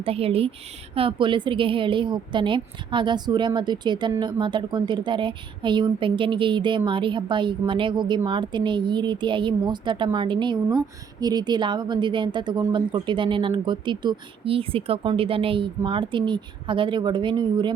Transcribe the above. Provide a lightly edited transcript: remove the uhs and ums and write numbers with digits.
ಅಂತ ಹೇಳಿ ಪೊಲೀಸರಿಗೆ ಹೇಳಿ ಹೋಗ್ತಾನೆ. ಆಗ ಸೂರ್ಯ ಮತ್ತು ಚೇತನ್ ಮಾತಾಡ್ಕೊತಿರ್ತಾರೆ, ಇವನು ಪೆಂಗ್ಯನಿಗೆ ಇದೆ ಮಾರಿ ಹಬ್ಬ, ಈಗ ಮನೆಗೆ ಹೋಗಿ ಮಾಡ್ತೀನಿ, ಈ ರೀತಿಯಾಗಿ ಮೋಸದಾಟ ಮಾಡಿನೇ ಇವನು ಈ ರೀತಿ ಲಾಭ ಬಂದಿದೆ ಅಂತ ತೊಗೊಂಡು ಬಂದು ಕೊಟ್ಟಿದ್ದಾನೆ, ನನಗೆ ಗೊತ್ತಿತ್ತು, ಈಗ ಸಿಕ್ಕಾಕೊಂಡಿದ್ದಾನೆ, ಈಗ ಮಾಡ್ತೀನಿ, ಹಾಗಾದರೆ ಒಡವೆನೂ ಇವರೇ.